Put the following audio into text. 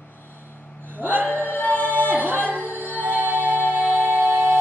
Halle, halle.